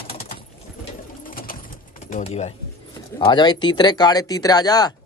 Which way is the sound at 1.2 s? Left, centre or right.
Left.